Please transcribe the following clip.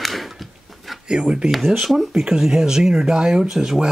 It would be this one because it has Zener diodes as well.